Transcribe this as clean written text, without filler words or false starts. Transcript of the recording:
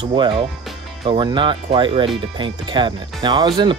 Well, but we're not quite ready to paint the cabinet. Now, I was in the